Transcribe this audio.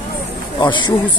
Ó, churros.